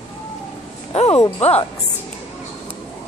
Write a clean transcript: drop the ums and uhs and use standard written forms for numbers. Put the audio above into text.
Oh, books.